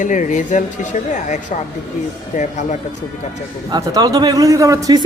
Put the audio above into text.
Result হিসেবে 108 ডিগ্রিতে ভালো একটা ছবি ক্যাপচার করবে। আচ্ছা, তাহলে তো ভাই এগুলো কিন্তু আমরা থ্রি